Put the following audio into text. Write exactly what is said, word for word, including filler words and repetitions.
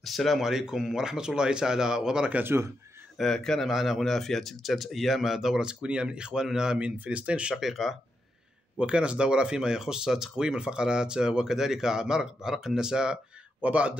السلام عليكم ورحمة الله تعالى وبركاته. كان معنا هنا في ثلاث أيام دورة تكوينية من إخواننا من فلسطين الشقيقة، وكانت دورة فيما يخص تقويم الفقرات وكذلك عرق النساء وبعض.